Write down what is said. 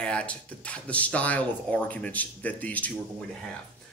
at the style of arguments that these two are going to have.